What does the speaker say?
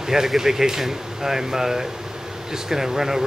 You had a good vacation. I'm just going to run over.